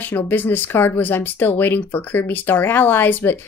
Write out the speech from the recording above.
Business card was I'm still waiting for Kirby Star Allies, but